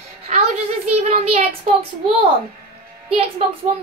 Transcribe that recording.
How does this even on the Xbox One? The Xbox One.